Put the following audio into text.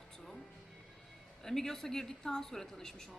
Migros'a girdikten sonra tanışmış oldum.